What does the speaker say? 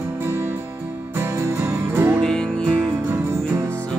Holding you in the sun.